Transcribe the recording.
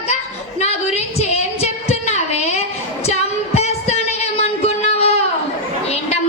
నా గురించి ఏం చెప్తున్నావే? చంపేస్తానేమనుకున్నావో? ఏంటమ్మా?